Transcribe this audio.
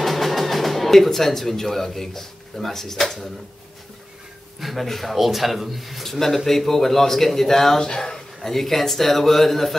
People tend to enjoy our gigs, the masses that turn up. Many thousands. All 10 of them. Just remember, people, when life's getting you down and you can't stare the word in the face.